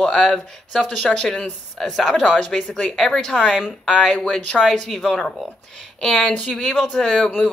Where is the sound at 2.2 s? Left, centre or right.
Left.